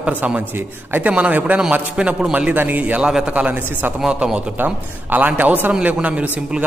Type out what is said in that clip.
సంబంధించి అయితే మనం ఎప్పుడైనా మర్చిపోయినప్పుడు మళ్ళీ దాన్ని ఎలా వెతకాలనేసి సతమతం అవుతుంటాం. అలాంటి అవసరం లేకుండా మీరు సింపుల్గా.